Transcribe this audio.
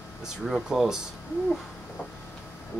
It's real close. Woo.